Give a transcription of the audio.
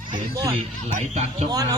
เสนสิริไหลตัดช่องมา